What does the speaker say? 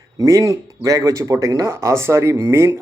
மீன் வேக வச்சு போட்டிங்கன்னா ஆசாரி மீன்.